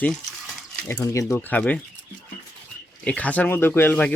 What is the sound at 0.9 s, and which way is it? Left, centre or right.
Speech, left.